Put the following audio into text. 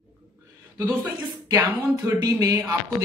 तो दोस्तों इस कैमोन 30 में आपको